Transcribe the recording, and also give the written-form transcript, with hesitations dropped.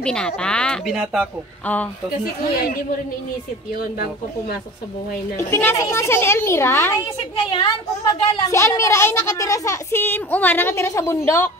Binata. Binata ko. Oh. Kasi kuya, hindi mo rin inisip yun bago ko pumasok sa buhay na. Pinasok nga siya ni Elmira. Naisip niya yan. Kumbaga lang. Si Almira ay nakatira sa, si Umar nakatira sa bundok.